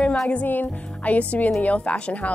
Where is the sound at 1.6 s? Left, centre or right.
Left.